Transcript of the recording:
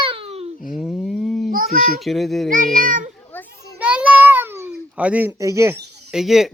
Teşekkür ederim. Hadi Ege. Ege.